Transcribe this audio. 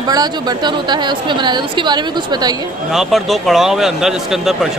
बड़ा जो बर्तन होता है उसमें बनाया जाता है, उसके बारे में कुछ बताइए। यहाँ पर दो कड़ाव है अंदर, जिसके अंदर प्रसाद।